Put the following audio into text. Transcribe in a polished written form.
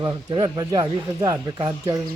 เจริญปัญญาวิปัสสนาเป็นการเจริญ